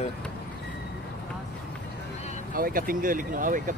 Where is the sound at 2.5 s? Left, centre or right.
Right.